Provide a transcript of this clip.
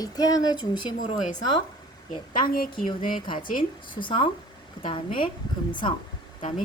태양을 중심으로 해서 땅의 기운을 가진 수성, 그 다음에 금성, 그 다음에